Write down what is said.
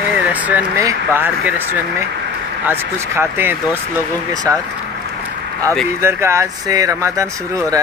Restaurant में, बाहर के रेस्टोरेंट में आज कुछ खाते हैं दोस्त लोगों के साथ। अब इधर का आज से रमज़ान शुरू हो रहा।